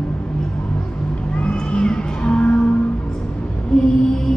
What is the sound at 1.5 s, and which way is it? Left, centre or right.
Music, left.